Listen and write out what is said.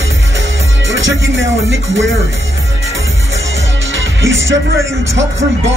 I'm going to check in now on Nick Wehry. He's separating top from bottom.